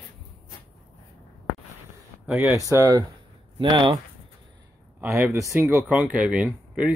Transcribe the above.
Okay, so now I have the single concave in, very